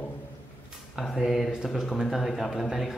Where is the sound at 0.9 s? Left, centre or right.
Centre.